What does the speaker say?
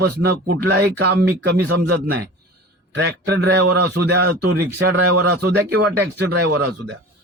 कुठलाही काम मी कमी समजत नाही. ट्रॅक्टर ड्रायव्हर असू द्या, तो रिक्षा ड्रायव्हर असू द्या किंवा टॅक्सी ड्रायव्हर असू द्या.